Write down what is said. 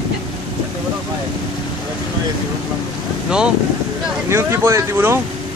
No, ni un tipo de tiburón.